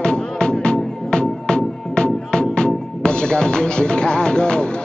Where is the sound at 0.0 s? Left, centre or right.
Left.